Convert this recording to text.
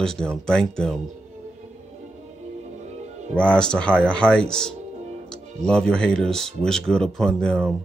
Them, thank them, rise to higher heights, love your haters, wish good upon them.